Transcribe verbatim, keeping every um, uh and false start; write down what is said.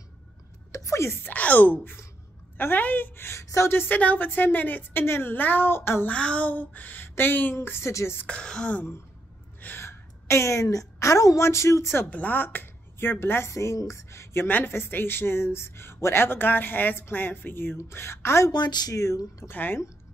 Do it for yourself. Okay? So just sit down for ten minutes and then allow, allow things to just come. And I don't want you to block your blessings, your manifestations, whatever God has planned for you. I want you, okay,